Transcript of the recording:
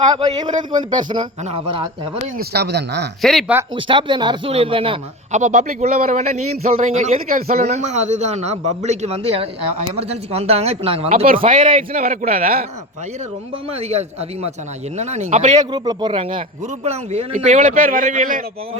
இவர் எதுக்கு வந்து பேசணும்? ஆனால் அவரும் எங்கள் ஸ்டாஃப் தானே. சரிப்பா, உங்க ஸ்டாஃப் தானே, அரசு ஊழியர் தானே. அப்போ பப்ளிக் உள்ள வர வேண்டாம் நீன்னு சொல்றீங்க, எதுக்கு அது சொல்லணும்? உண்மை அதுதான்னா, பப்ளிக் வந்து எமர்ஜென்சிக்கு வந்தாங்க, இப்போ நாங்கள் வந்து அப்போ ஒரு ஃபயர் ஆயிடுச்சுன்னா வரக்கூடாதா? ஃபயரை ரொம்பவுமே அதிகமாச்சாண்ணா. என்னன்னா நீங்கள் அப்புறம் ஏன் குரூப்ல போடுறாங்க? குரூப்பில் அவங்க வேணும். இப்போ எவ்வளவு பேர் வரவே இல்லை.